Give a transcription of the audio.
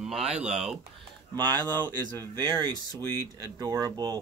Milo. Milo is a very sweet, adorable.